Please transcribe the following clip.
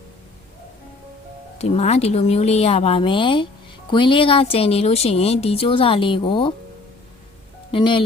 ဒီမှာဒီလိုမျိုးလေးရပါမယ်။ကွင်းလေးကကျန်နေလို့ရှိရင်ဒီကြိုးစားလေးကိုနည်းနည်း